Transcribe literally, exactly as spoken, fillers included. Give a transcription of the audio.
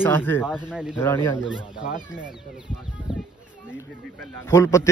साथ है रानी आ गई। फुल पत्ती।